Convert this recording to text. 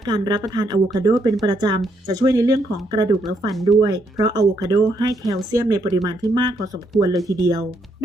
การรับประทานอะโวคาโดเป็นประจำจะช่วยในเรื่องของกระดูกและฟันด้วย เพราะอะโวคาโดให้แคลเซียมในปริมาณที่มากพอสมควรเลยทีเดียว